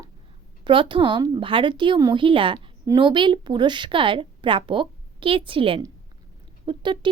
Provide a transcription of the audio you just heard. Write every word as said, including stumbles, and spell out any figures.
প্রথম ভারতীয় মহিলা নোবেল পুরস্কার প্রাপক কে ছিলেন? উত্তরটি।